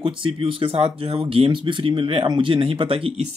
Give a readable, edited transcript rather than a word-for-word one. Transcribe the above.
कुछ CPUs के साथ जो है वो गेम्स भी फ्री मिल रहे हैं। अब मुझे नहीं पता कि इस